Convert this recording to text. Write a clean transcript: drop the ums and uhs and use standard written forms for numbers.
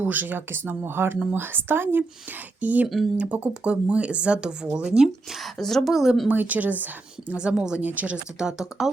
Дуже якісному, гарному стані. І покупкою ми задоволені. Зробили ми через замовлення через додаток.